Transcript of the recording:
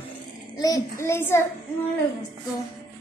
Lisa no le gustó.